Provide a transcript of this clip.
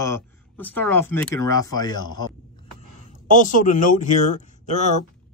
Let's start off making Raphael. Also to note here, there are